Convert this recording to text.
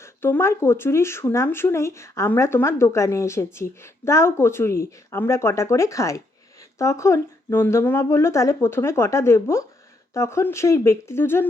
তোমার কচুরির সুনাম শুনেই আমরা তোমার দোকানে এসেছি, দাও কচুরি, আমরা কটা করে খাই। তখন নন্দমামা বলল, তাহলে প্রথমে কটা দেবো? তখন সেই ব্যক্তি দুজন।